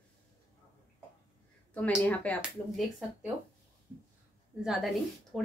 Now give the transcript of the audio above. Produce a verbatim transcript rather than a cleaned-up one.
तो मैंने यहाँ पे आप लोग देख सकते हो, ज़्यादा नहीं, थोड़ी।